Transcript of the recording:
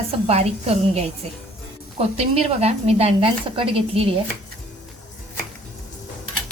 असं बारीक करून घ्यायचे. कोथिंबीर बघा, मी दांडांसकट घेतलेली आहे.